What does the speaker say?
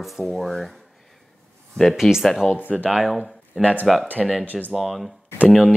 For the piece that holds the dial, and that's about 10 inches long. Then you'll